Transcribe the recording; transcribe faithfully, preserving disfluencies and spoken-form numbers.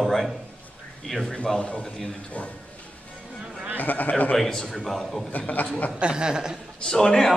Right? You get a free bottle of Coke at the end of the tour. Everybody gets a free bottle of Coke at the end of the tour. So now.